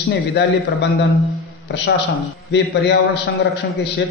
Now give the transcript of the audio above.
इसने विद्यालय प्रबंधन, प्रशासन व पर्यावरण संरक्षण के क्षेत्र।